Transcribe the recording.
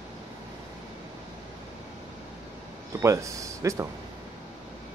Tú puedes. Listo.